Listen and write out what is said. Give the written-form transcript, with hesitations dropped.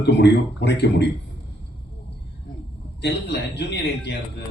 முடியும், குறைக்க முடியும். தெலுங்குல ஜூனியர் என்டிஆர்.